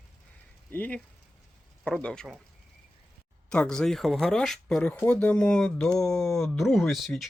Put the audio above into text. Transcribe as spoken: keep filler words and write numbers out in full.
І продовжимо. Так, заїхав в гараж, переходимо до другої свічки.